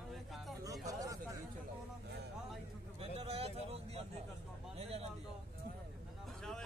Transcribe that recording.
Better आया था, रोक दिया था, नहीं जाने दिया।